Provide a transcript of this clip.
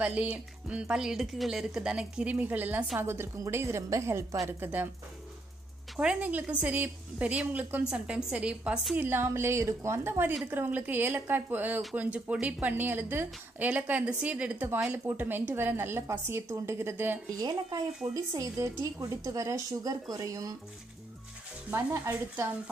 வலி, பல் இடுக்குகள் இருக்குதானே, கிருமிகள் எல்லாம் சாகுவதற்கும் கூட இது ரொம்ப ஹெல்ப்பாக இருக்குது. குழந்தைங்களுக்கும் சரி பெரியவங்களுக்கும் சம்டைம்ஸ் சரி பசி இல்லாமலே இருக்கும். அந்த மாதிரி இருக்கிறவங்களுக்கு ஏலக்காய் கொஞ்சம் பொடி பண்ணி அல்லது ஏலக்காய் இந்த சீடு எடுத்து வாயில போட்டு மென்று வர நல்ல பசியை தூண்டுகிறது. ஏலக்காயை பொடி செய்து டீ குடித்து வர சுகர் குறையும், மன அழுத்தம்.